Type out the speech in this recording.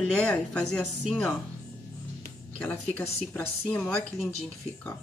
Colher e fazer assim, ó. Que ela fica assim pra cima, olha que lindinho que fica, ó.